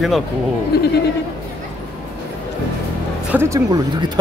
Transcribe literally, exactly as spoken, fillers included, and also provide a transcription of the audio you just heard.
해놨고 사진 찍은 걸로 이렇게 다.